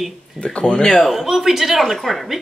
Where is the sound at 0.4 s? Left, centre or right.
Left.